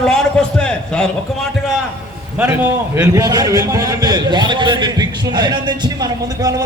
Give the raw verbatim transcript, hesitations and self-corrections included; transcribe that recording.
లోనికి వస్తే సార్. ఒక మాటగా మనము వెళ్ళిపోకండి, వెళ్ళిపోకండి. లోనికి రండి, డ్రింక్స్ ఉన్నాయి. అభినందించి మనం ముందుకు వెళ్ళవలసి.